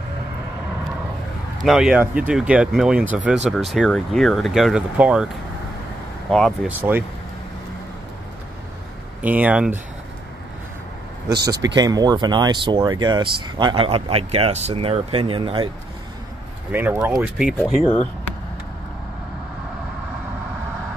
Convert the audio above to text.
No, yeah, you do get millions of visitors here a year to go to the park, obviously. And this just became more of an eyesore, I guess. I guess, in their opinion. I mean, there were always people here.